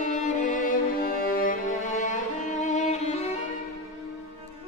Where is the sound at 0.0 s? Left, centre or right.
Left.